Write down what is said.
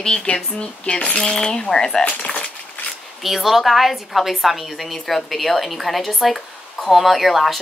Gives me, where is it? These little guys, you probably saw me using these throughout the video, and you kind of just like comb out your lashes.